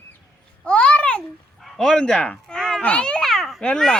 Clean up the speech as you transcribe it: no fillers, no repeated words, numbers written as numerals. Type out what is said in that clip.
Orange. ഓറഞ്ചാ? വെള്ള. വെള്ള.